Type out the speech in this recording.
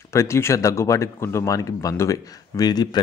ప్రత్యూష దగ్గుబాటి కుటుంబానికి బంధువే. వీరిది.